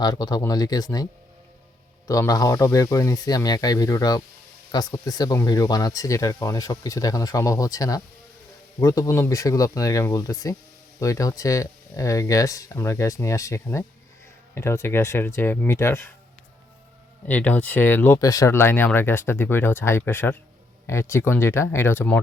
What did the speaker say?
আর কোথাও কোনো লিকেজ নেই। তো আমরা হাওয়াটাও বের করে নিচ্ছি। আমি একাই ভিডিওটা কাজ করতেছি এবং ভিডিও বানাচ্ছি, যেটার কারণে সব কিছু দেখানো সম্ভব হচ্ছে না। গুরুত্বপূর্ণ বিষয়গুলো আপনাদেরকে আমি বলতেছি। তো এটা হচ্ছে গ্যাস, আমরা গ্যাস নিয়ে আসছি এখানে। এটা হচ্ছে গ্যাসের যে মিটার, এটা হচ্ছে লো প্রেশার লাইনে আমরা গ্যাসটা দিব। এটা হচ্ছে হাই প্রেশার চিকন যেটা, এটা হচ্ছে।